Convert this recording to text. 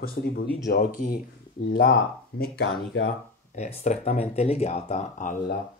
Questo tipo di giochi la meccanica è strettamente legata alla